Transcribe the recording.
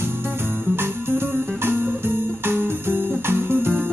(no speech)